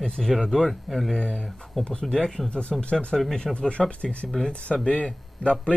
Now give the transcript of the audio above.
Esse gerador, ele é composto de actions, então você não precisa saber mexer no Photoshop, você tem que simplesmente saber dar play.